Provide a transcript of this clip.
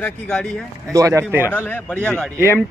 की गाड़ी है, 2013 मॉडल है, बढ़िया गाड़ी है।